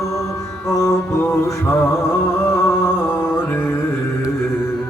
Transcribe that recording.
অপসারে।